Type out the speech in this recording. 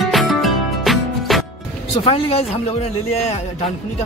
So finally guys हम लोगों ने ले लिया है डानकुनी का।